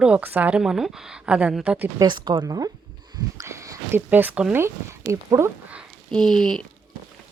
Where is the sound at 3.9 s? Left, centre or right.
Right.